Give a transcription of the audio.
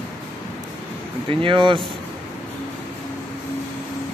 Continuous.